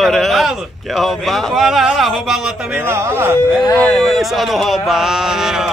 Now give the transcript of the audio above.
Quer roubar? Olha lá, olha lá, roubar lá também lá, olha lá. É, só não roubar.